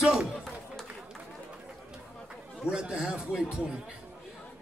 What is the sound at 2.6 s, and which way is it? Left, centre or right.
Speech, right.